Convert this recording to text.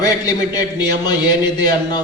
Private limited ನಿಯಮ ಏನಿದೆ ಅನ್ನೋ.